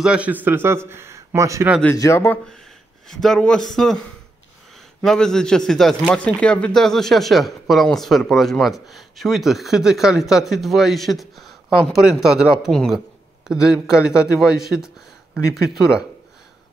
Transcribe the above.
Și stresați mașina degeaba, dar o să nu aveți de ce să-i dați maxim, că ea videază și așa, pe la un sfert, pe la jumătate. Și uite cât de calitativ a ieșit amprenta de la pungă, cât de calitativ a ieșit lipitura.